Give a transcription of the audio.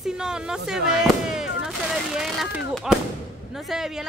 Si no se ve bien la figura. No se ve bien.